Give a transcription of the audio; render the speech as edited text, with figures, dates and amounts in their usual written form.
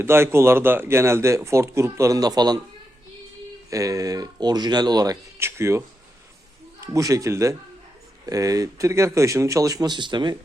Dayco'lar da genelde Ford gruplarında falan orijinal olarak çıkıyor. Bu şekilde. Triger kayışının çalışma sistemi.